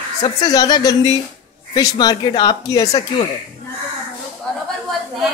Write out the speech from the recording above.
सबसे ज़्यादा गंदी फिश मार्केट आपकी, ऐसा क्यों है?